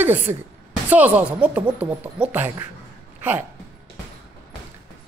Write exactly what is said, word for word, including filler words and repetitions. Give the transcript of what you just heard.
ぐすぐ。そうそうそう、もっともっともっと、もっと早く。はい。